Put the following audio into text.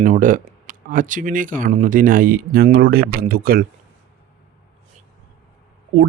അച്ചുവിനെ കാണുന്നതിനായി ഞങ്ങളുടെ ബന്ധുക്കൾ.